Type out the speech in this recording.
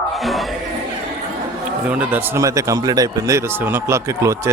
ఇదిగోండి, దర్శనం అయితే కంప్లీట్ అయిపోయింది. ఈరోజు 7 o'clockకి క్లోజ్.